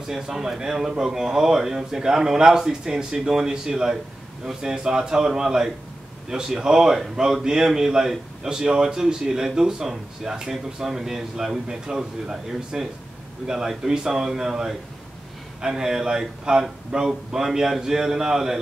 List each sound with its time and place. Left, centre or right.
0.1 s speech: centre